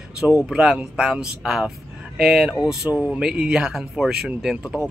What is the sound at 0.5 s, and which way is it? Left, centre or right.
Speech, centre.